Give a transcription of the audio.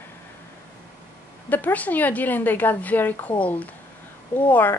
The person you are dealing, they got very cold, or